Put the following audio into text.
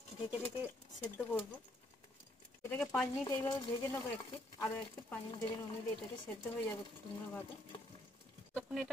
ঢেকে ঢেকে সেদ্ধ করব। এটাকে 5 মিনিট এইভাবে ভেজে নেবো, এক পিঠ আরও এক পিঠ 5 মিনিট ভেজে নেবো, নিলে এটাকে সেদ্ধ হয়ে যাবে খুব সুন্দরভাবে। তখন এটা।